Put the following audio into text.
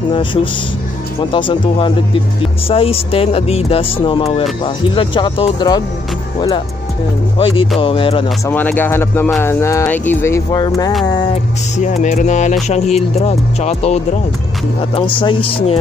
Na shoes. 1,250. Size 10 Adidas Nomawear pa. Heel drag tsaka toe drag. Wala. Ayan. Oy, dito meron oh. Sa mga naghahanap naman na Nike VaporMax. Yeah, meron na lang siyang heel drag tsaka toe drag. At ang size niya